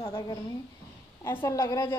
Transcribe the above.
ज़्यादा गर्मी, ऐसा लग रहा है।